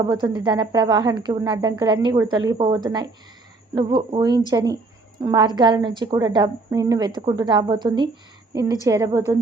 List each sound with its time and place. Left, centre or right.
0.0 s a woman's voice: centre